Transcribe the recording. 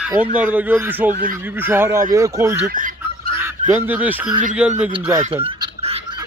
Onları da görmüş olduğunuz gibi şu harabeye koyduk. Ben de 5 gündür gelmedim zaten.